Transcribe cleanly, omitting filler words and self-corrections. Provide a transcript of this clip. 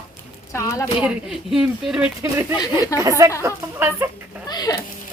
చాలా బాగుంది. ఏం పేరు పెట్టిండ్రు? కసక్కు పసక్కు.